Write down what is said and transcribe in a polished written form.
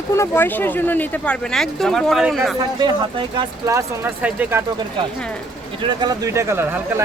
কোনো বয়সের জন্য নিতে পারবেন, একদম বড় না। থাকবে হাতায় কাজ প্লাস ওনার সাইডে কাটওয়ার্কের কাজ। হ্যাঁ, এটার কালার দুইটা কালার, হালকা।